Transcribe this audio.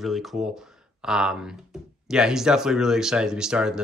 Really cool. Yeah, he's definitely really excited to be starting.